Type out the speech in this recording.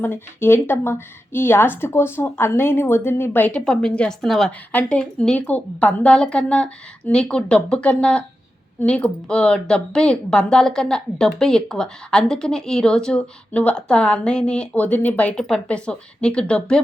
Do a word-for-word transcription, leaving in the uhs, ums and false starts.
ఏంటమ్మా ఈ ఆస్తి కోసం అన్నయ్యని వదిన్ని బయట పంపించేస్తున్నావా? అంటే నీకు బంధాల కన్నా, నీకు డబ్బు కన్నా, నీకు డబ్బే, బంధాల కన్నా డబ్బే ఎక్కువ. అందుకనే ఈరోజు నువ్వు అన్నయ్యని వదిన్ని బయట పంపేసావు. నీకు డబ్బే.